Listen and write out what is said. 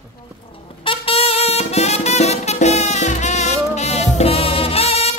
(no speech)